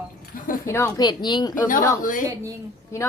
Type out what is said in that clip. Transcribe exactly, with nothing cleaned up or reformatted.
พี่น้องเพศหญิงเออพี่น้อง เอ้ย เพศยิง พี่น้อง